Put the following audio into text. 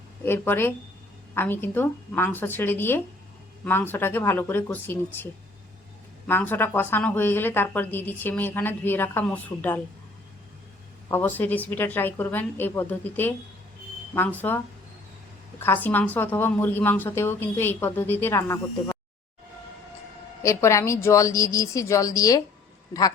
এরপরে আমি কিন্তু মাংস ছেড়ে দিয়ে মাংসটাকে ভালো করে কষিয়ে নিচ্ছি। মাংসটা কষানো হয়ে গেলে তারপর দিয়ে দিচ্ছি আমি এখানে ধুয়ে রাখা মসুর ডাল। অবশ্যই রেসিপিটা ট্রাই করবেন এই পদ্ধতিতে। মাংস, খাসি মাংস অথবা মুরগি মাংসতেও কিন্তু এই পদ্ধতিতে রান্না করতে পারেন। এরপরে আমি জল দিয়ে দিয়েছি, জল দিয়ে ঢাকা।